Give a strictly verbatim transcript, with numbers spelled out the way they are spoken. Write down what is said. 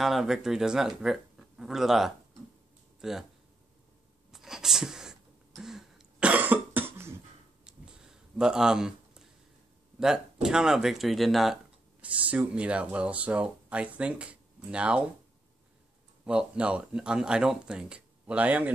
Count-out victory does not... Ver- yeah. But, um, that count-out victory did not suit me that well, so I think now, well, no, I'm, I don't think. What I am gonna